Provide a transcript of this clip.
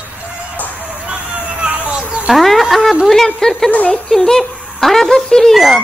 Aa, Buğlem tırtılın üstünde araba sürüyor.